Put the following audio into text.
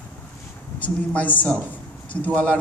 To be myself, to do a lot.